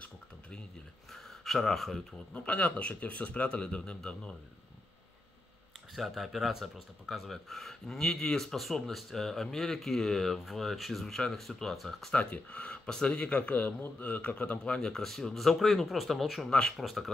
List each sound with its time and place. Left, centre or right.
1.1 s a sound: centre
2.3 s speech: left
5.9 s speech: centre
12.1 s a man's voice: left
14.6 s speech: centre
16.4 s speech: centre
16.7 s speech: centre